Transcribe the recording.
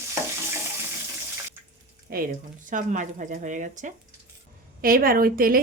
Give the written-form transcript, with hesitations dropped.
এই দেখুন সব মাছ ভাজা হয়ে গেছে। এইবার ওই তেলে।